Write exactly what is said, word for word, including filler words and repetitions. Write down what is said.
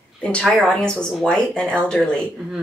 The entire audience was white and elderly. Mm-hmm.